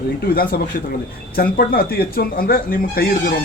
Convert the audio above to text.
8 ವಿಧಾನಸಭಾ ಕ್ಷೇತ್ರಗಳಲ್ಲಿ ಚನ್ನಪಟ್ಟಣ ಅತಿ ಹೆಚ್ಚು ಅಂದ್ರೆ ನಿಮ್ಮ ಕೈ ಹಿಡಿದಿರೋ.